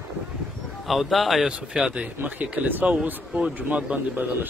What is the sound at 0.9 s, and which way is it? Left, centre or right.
Speech, centre.